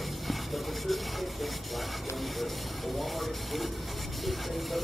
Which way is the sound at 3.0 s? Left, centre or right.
Centre.